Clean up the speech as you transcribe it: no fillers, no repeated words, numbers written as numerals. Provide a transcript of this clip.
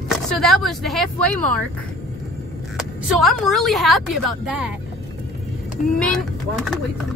So that was the halfway mark. So I'm really happy about that. Why don't you wait till